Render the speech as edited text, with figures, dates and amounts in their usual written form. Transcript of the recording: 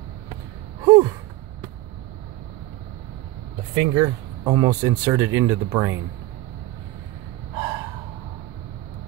Whew. The finger almost inserted into the brain.